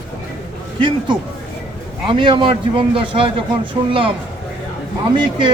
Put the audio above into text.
কিন্তু আমি আমার জীবন দশায় যখন শুনলাম আমি কে।